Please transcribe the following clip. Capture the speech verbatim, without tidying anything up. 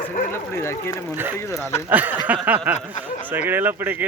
सगळे लपडे केले म्हणून ते इथं आले. सगळे लपडे केले.